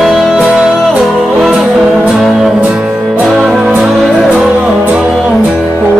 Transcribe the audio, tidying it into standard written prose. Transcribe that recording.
Oh.